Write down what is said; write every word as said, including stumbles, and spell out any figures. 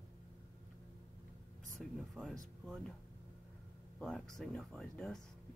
Signifies blood. Black signifies death.